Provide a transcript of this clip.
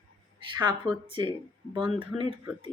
সাপ হচ্ছে বন্ধনের প্রতীক।